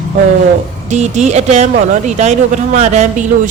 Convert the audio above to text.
ဟိုဒီအတန်းပေါ့နော်ဒီတိုင်းတို့ပထမတန်းပြီးလို့။